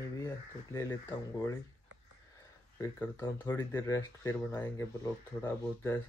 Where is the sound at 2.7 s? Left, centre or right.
Centre.